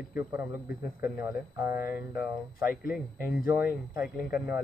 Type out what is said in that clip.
के ऊपर हम लोग बिजनेस करने वाले and cycling, enjoying cycling करने वाले।